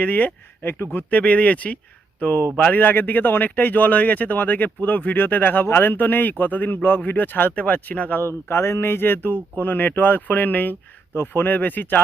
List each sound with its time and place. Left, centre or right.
0.0 s speech: left
8.2 s speech: left